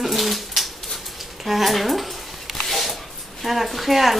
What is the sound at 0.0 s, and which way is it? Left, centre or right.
Pigeon, centre.